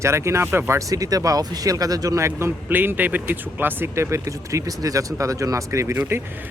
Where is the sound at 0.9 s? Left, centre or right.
Right.